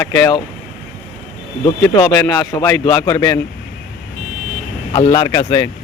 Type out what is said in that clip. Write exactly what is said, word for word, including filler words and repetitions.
কেউ দুঃখিত হবে না, সবাই দোয়া করবেন আল্লাহর কাছে।